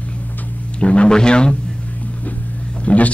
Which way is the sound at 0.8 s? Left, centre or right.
Left.